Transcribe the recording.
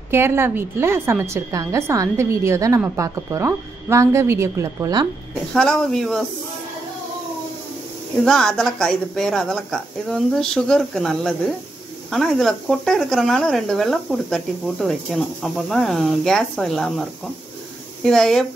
கேரளா வீட்டில் சமைச்சிருக்காங்க. ஸோ அந்த வீடியோ தான் நம்ம பார்க்க போகிறோம். வாங்க வீடியோக்குள்ளே போகலாம். ஹலோ வீவர்ஸ், இதுதான் அதலக்காய். இது பேர் அதலக்காய். இது வந்து சுகருக்கு நல்லது. ஆனால் இதில் கொட்டை இருக்கிறனால ரெண்டு வெள்ளைப்பூடு தட்டி போட்டு வைக்கணும். அப்போ தான் கேஸ் இல்லாமல் இருக்கும். இதை.